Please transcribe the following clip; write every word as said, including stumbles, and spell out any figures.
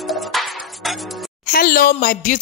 Hello, my beautiful.